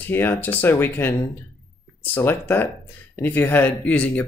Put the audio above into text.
Here, just so we can select that. And if you had using your